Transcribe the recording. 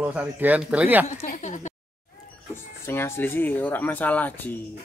Sariden, ini ya. Sing asli sih ora masalah, Ji.